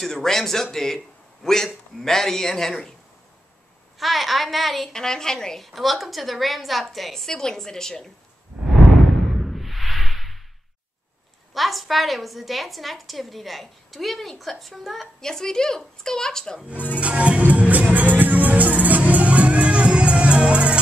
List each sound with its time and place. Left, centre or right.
0.0 s a man's voice: centre
4.0 s a woman's voice: centre
4.9 s a man's voice: centre
5.7 s a woman's voice: centre
9.5 s music: centre
11.5 s a woman's voice: centre
15.1 s a man's voice: centre
16.7 s speech: left
17.0 s music: right